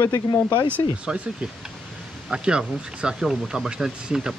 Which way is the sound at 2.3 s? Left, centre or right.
Right.